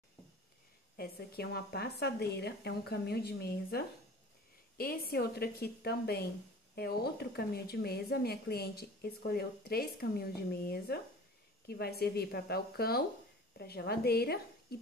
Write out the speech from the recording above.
Essa aqui é uma passadeira, é um caminho de mesa. Esse outro aqui também é outro caminho de mesa. Minha cliente escolheu 3 caminhos de mesa, que vai servir para balcão, para geladeira e